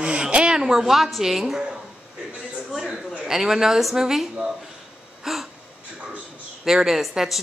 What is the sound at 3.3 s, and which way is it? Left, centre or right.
Speech, centre.